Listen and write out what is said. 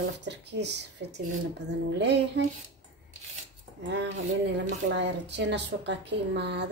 Laftarkiis fitamiino badan uu leeyahay. Halina la maqlaaya rajina suuqa ka imaada.